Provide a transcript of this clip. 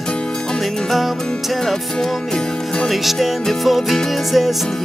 Um den warmen Teller vor mir und ich stell mir vor, wir säßen.